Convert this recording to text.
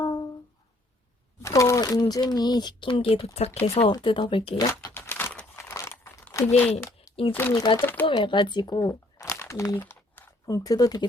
이거 인준이 시킨 게 도착해서 뜯어볼게요. 되게 인준이가 조금 해가지고 이 봉투도 되게